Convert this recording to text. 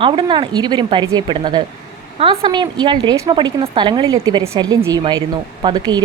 അവിടുന്നാണ് ഇരുവരും പരിചയപ്പെടുന്നത്. ആ സമയം ഇയാൾ രേഷ്മ പഠിക്കുന്ന സ്ഥലങ്ങളിലെത്തി വരെ ശല്യം ചെയ്യുമായിരുന്നു. പതുക്കെ.